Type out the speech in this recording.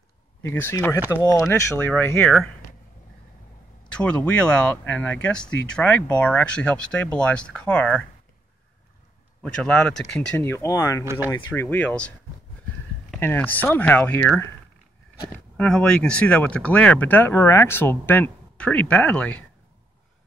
You can see where it hit the wall initially right here, tore the wheel out, and I guess the drag bar actually helped stabilize the car, which allowed it to continue on with only three wheels. And then somehow here, I don't know how well you can see that with the glare, but that rear axle bent pretty badly.